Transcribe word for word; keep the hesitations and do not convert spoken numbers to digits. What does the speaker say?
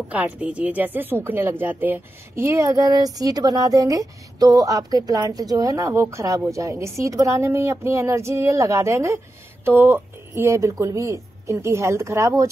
काट दीजिए, जैसे सूखने लग जाते हैं। ये अगर सीट बना देंगे तो आपके प्लांट जो है ना वो खराब हो जाएंगे। सीट बनाने में ही अपनी एनर्जी ये लगा देंगे तो ये बिल्कुल भी इनकी हेल्थ खराब हो।